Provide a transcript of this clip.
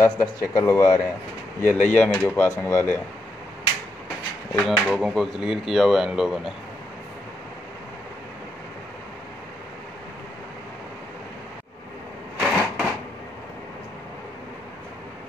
10-10 चक्कर लगवा रहे हैं। ये लैया में जो पासिंग वाले हैं, इन लोगों को जलील किया हुआ है इन लोगों ने।